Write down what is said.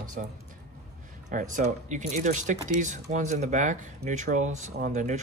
So, all right, so you can either stick these ones in the back, neutrals on the neutral.